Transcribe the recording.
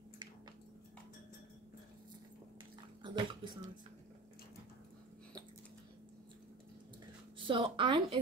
I love Capri Suns. So I'm